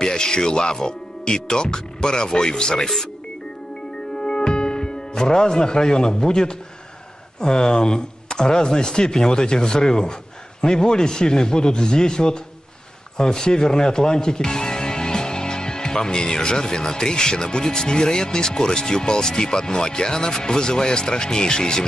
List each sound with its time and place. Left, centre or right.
0.0 s speech: left
4.2 s music: left
7.3 s speech: left